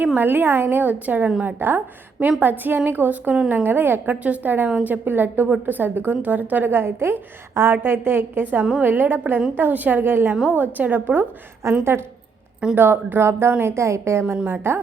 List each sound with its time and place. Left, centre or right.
0.2 s a woman's voice: right